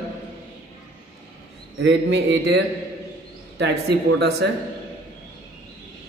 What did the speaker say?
Redmi 8-এর type C port আছে।